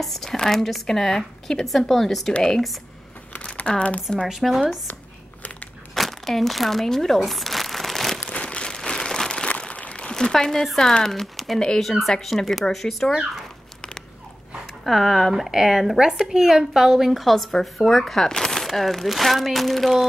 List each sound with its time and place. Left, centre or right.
0.0 s a woman's voice: centre
2.3 s speech: centre
4.3 s a woman's voice: centre
5.9 s crumpling: centre
8.2 s a sound: left
9.6 s speech: left; by 13.1 s centre
14.9 s a woman's voice: centre